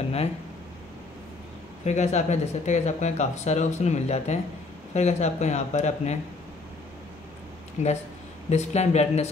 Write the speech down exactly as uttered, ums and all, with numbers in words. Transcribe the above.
करना है। फिर गाइस आप यहाँ देख सकते हैं गाइस आपको यहाँ काफ़ी सारे ऑप्शन मिल जाते हैं। फिर गाइस आपको यहाँ पर अपने guys display and brightness.